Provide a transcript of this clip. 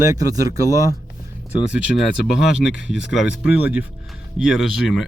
Електродзеркала. Це у нас відчиняється багажник, яскравість приладів, є режими.